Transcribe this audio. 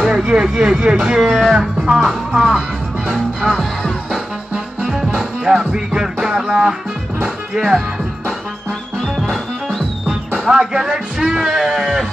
Yeah. Yeah, bigger Carla. Yeah. HLC.